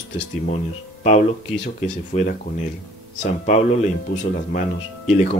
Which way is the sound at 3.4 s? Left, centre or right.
Left.